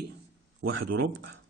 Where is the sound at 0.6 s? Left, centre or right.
Right.